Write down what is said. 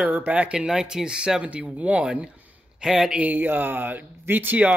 Back in 1971 had a VTR.